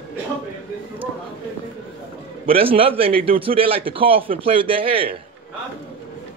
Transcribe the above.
But that's another thing they do too. They like to cough and play with their hair. Huh?